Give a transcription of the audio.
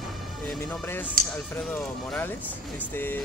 Mi nombre es Alfredo Morales.